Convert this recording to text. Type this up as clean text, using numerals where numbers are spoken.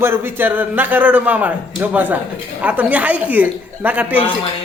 बरं बिचार, नका रडू मामा, गप बसा. आता मी आहे की, नका टेन्शन.